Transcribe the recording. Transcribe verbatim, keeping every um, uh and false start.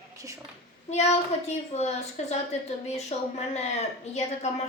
Чи що? Я хотів е, сказати тобі, що в мене є така.